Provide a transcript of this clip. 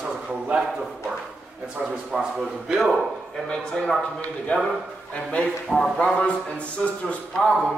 Terms of collective work, in terms of responsibility to build and maintain our community together and make our brothers and sisters' problems.